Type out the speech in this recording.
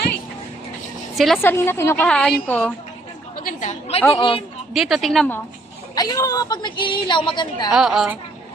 Sila Sarina kinukuhaan ko. Maganda. Oo. Dito, tingnan mo. Ay, oo, pag nag-iilaw, maganda. Oo.